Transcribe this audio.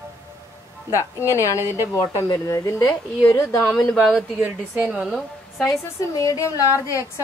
ഇതാ ഇങ്ങനെയാണ് ഇതിന്റെ ബോട്ടം വരുന്നത്. ഇതിന്റെ ഈ ഒരു ദാമിന് ഭാഗത്ത് ഈ ഒരു ഡിസൈൻ വന്നു. Sizes medium, large, XL.